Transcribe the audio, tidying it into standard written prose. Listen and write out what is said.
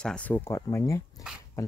សាកសួរគាត់មិញណា។